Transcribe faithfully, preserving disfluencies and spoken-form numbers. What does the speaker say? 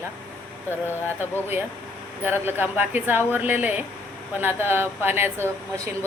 तर आता बघूया, घरातलं काम बाकीचं आवरलेलं आहे, पण आता पाण्याचं मशीन.